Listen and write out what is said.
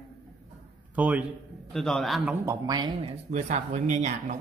Thôi, từ giờ là ăn nóng bỏng máy, vừa sạc vừa nghe nhạc nóng.